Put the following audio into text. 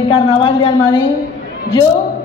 El Carnaval de Almadén, yo